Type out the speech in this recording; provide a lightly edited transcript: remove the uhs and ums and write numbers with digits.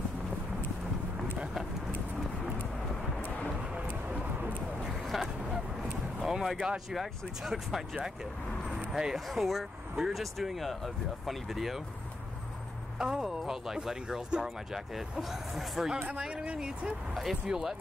Oh my gosh, you actually took my jacket. Hey, we were just doing a funny video. Oh. Called like letting girls borrow my jacket. For you. Am I going to be on YouTube? If you'll let